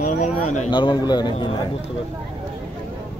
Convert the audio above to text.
নর্মালগুলো নাকি? বুঝতে পারছি।